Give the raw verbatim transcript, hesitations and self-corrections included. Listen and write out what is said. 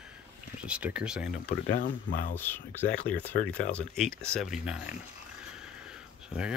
There's a sticker saying don't put it down. Miles exactly are thirty thousand eight hundred seventy-nine. So there you